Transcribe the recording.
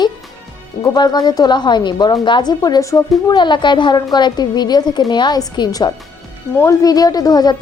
গোপালগঞ্জে তোলা হয়নি, বরং গাজীপুরের শফিপুর এলাকায় ধারণ করা একটি ভিডিও থেকে নেওয়া স্ক্রিনশট। মূল ভিডিওটি 2000।